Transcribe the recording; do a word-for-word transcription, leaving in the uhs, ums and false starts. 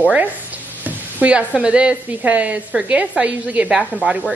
Forest. We got some of this because for gifts, I usually get Bath and Body Works.